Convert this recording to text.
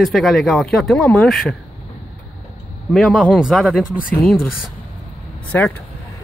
Vocês pegar legal aqui, ó, tem uma mancha meio amarronzada dentro dos cilindros, certo?